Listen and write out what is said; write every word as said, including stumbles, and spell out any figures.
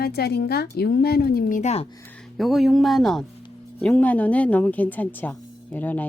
얼마짜린가? 육만 원입니다. 요거 육만 원. 육만 원에 너무 괜찮죠? 이런.